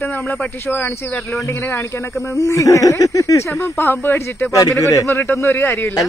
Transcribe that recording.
നമ്മളെ പട്ടി ഷോ കാണിച്ച് വിരലുകൊണ്ട് ഇങ്ങനെ കാണിക്കാനൊക്കെ നിന്ന് കഴിഞ്ഞാല് ചിലപ്പം പാമ്പ് കടിച്ചിട്ട് പാമ്പിനെ കുറ്റം പറഞ്ഞിട്ടൊന്നും ഒരു കാര്യമില്ല.